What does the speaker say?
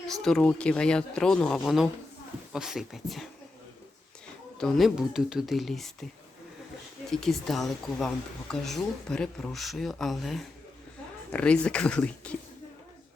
100 років, а я трону, а воно посипеться. То не буду туди лізти. Тільки здалеку вам покажу, перепрошую, але ризик великий.